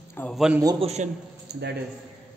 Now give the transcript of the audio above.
One more question, that is.